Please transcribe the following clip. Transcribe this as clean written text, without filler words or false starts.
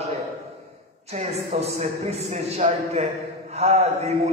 Često se prisjećajte hadimu.